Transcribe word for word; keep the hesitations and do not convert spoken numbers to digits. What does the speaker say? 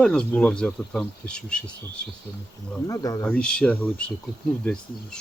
Ж була взята там тисяча шістсот, щось я не помиляю. Ну да, да. А він ще глибше копнув десь.